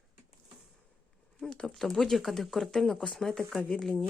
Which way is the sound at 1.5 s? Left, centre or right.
Centre.